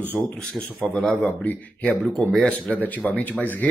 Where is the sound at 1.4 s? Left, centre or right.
Left.